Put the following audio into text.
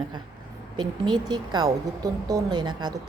นะคะ เป็นมีดที่เก่ายุคต้นๆเลยนะคะทุก